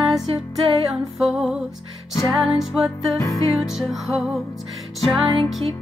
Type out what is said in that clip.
As your day unfolds, challenge what the future holds. Try and keep